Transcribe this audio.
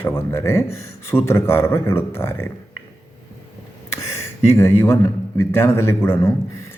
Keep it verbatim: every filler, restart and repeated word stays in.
ಬಂದರೆ ಸೂತ್ರಕಾರರು ಹೇಳುತ್ತಾರೆ. ಈಗ ಈವನ್ ವಿಜ್ಞಾನದಲ್ಲಿ ಕೂಡ.